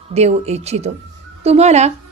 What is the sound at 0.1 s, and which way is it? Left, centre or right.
A woman's voice, centre.